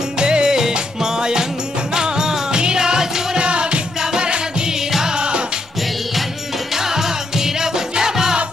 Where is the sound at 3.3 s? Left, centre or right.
Right.